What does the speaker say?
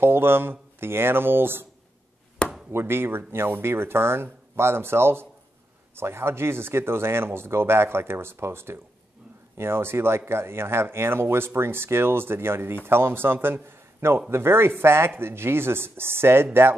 Told him the animals would be returned by themselves. It's like, how'd Jesus get those animals to go back like they were supposed to? You know, is he like, have animal whispering skills? Did he tell him something? No, the very fact that Jesus said that